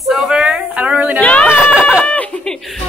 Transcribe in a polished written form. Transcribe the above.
Over. I don't really know. Yay!